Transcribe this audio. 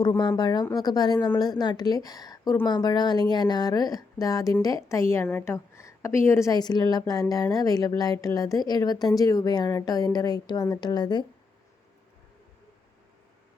ഉറുമാമ്പഴം എന്നൊക്കെ പറയും നമ്മൾ നാട്ടിൽ. ഉറുമാമ്പഴം അല്ലെങ്കിൽ അനാറ്, ഇതാ അതിന്റെ തൈയാണ് കേട്ടോ. അപ്പോൾ ഈ ഒരു സൈസിലുള്ള പ്ലാന്റാണ് അവൈലബിൾ ആയിട്ടുള്ളത്. 75 രൂപയാണ് കേട്ടോ ഇതിന്റെ റേറ്റ് വന്നിട്ടുള്ളത്.